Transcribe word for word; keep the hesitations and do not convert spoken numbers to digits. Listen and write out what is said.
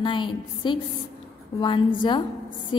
nine, six one za six.